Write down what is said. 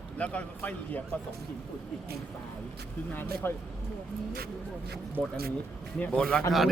แล้วก็ค่อยๆเรียงผสมหินอุดอิฐปูนทรายคืองานไม่ค่อย โบสถ์นี้หรือโบสถ์นี้ บทอันนี้เนี่ย โบสถ์หลังคา อันนู้น